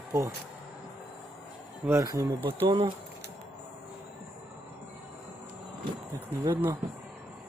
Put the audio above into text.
По верхньому батону. Як не видно.